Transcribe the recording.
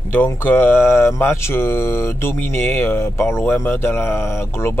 Donc match dominé par l'OM dans la globalité.